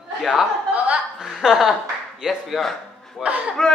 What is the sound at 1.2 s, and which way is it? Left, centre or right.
A woman's voice, centre.